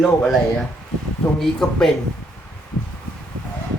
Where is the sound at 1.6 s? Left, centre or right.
Centre.